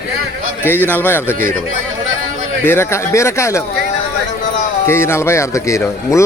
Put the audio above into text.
KG 40, అర్ధ KG 20. బీరకాయలు KG 40, అర్ధ కేజీ 20. ముళ్ళ.